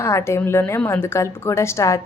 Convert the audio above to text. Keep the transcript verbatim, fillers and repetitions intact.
ఆ టైంలోనే మందు కలుపు కూడా స్టార్ట్.